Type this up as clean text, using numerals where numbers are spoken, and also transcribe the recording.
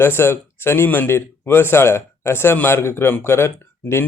दसक, शनी मंदिर व शाळा असा मार्गक्रम करत दिंडी.